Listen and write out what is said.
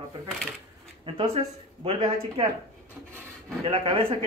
Perfecto. Entonces, vuelves a chequear que la cabeza que